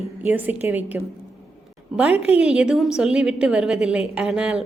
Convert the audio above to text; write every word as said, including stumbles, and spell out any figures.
யோசிக்க வைக்கும். வாழ்க்கையில் எதுவும் சொல்லிவிட்டு வருவதில்லை. ஆனால்.